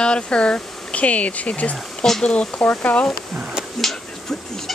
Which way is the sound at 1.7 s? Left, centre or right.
Centre.